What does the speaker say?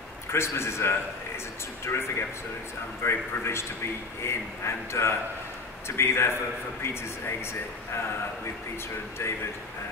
Christmas is a terrific episode. I'm very privileged to be in and to be there for Peter's exit with Peter and David.